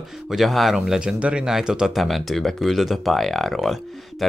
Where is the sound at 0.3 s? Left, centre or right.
Centre.